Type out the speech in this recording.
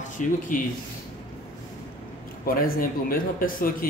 Artigo que, por exemplo, a mesma pessoa que